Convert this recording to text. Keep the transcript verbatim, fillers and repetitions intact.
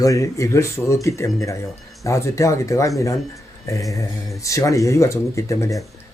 읽을 수 없기 때문이라요. 나중에 대학에 들어가면은 에, 시간의 여유가 좀 있기 때문에.